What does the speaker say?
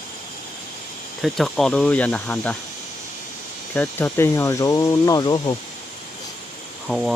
Thế cho có đôi nhà là hàn ta. Thế cho tên họ rố nó rố hồ. Họ.